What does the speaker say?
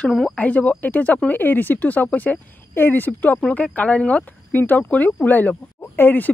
সমূহ আহি যাব। এতিয়া যে আপোনালোকে এই ৰিচিপ্টটো চাব পাইছে, এই ৰিচিপ্টটো আপোনালোকে কালাৰিঙত প্ৰিণ্ট আউট কৰি ওলাই ল'ব। এই ৰিচিপ্ট।